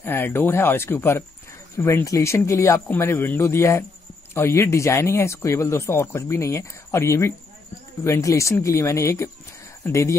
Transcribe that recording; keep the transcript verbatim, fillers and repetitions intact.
Door है और इसके ऊपर वेंटिलेशन के लिए आपको मैंने विंडो दिया है और ये डिजाइनिंग है इसको केवल दोस्तों, और कुछ भी नहीं है। और ये भी वेंटिलेशन के लिए मैंने एक दे दिया।